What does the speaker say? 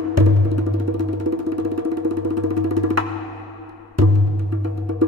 (no speech)